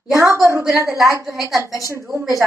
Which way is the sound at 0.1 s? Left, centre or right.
Right.